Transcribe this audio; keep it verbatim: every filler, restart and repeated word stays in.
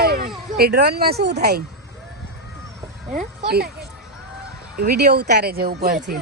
એ ડ્રોનમાં શું થાય? વિડીયો ઉતારે છે ઉપરથી.